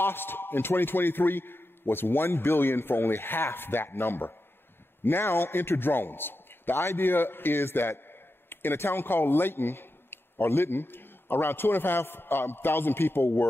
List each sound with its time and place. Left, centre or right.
0.0 s a man's voice: left